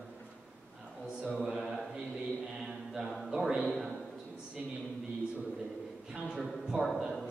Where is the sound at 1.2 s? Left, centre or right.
Centre.